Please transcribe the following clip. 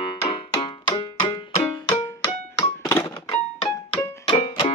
(no speech)